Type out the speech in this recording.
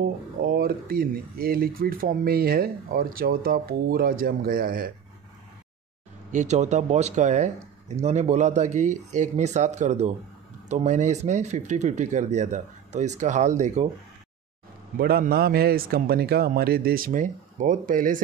और 3 ये liquid form में ही है और चौथा पूरा जम गया है। ये चौथा बॉश का है। इन्होंने बोला था कि एक में 7 कर दो, तो मैंने इसमें 50-50 कर दिया था। तो इसका हाल देखो। बड़ा नाम है इस कंपनी का हमारे देश में, बहुत पहले से।